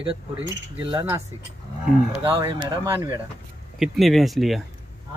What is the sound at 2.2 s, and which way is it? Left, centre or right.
Speech, centre.